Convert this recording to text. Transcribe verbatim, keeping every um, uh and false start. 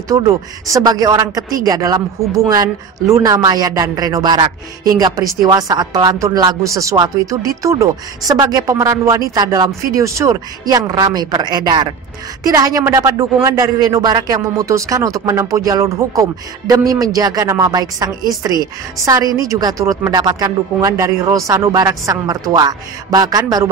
Dituduh sebagai orang ketiga dalam hubungan Luna Maya dan Reino Barack. Hingga peristiwa saat pelantun lagu Sesuatu itu dituduh sebagai pemeran wanita dalam video syur yang ramai beredar. Tidak hanya mendapat dukungan dari Reino Barack yang memutuskan untuk menempuh jalur hukum demi menjaga nama baik sang istri, Syahrini juga turut mendapatkan dukungan dari Rossano Barack sang mertua. Bahkan baru